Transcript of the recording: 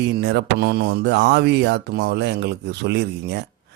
நிரப்பணும்னு வந்து ஆவி ஆத்மாவில் எங்களுக்கு சொல்லியிருக்கீங்க.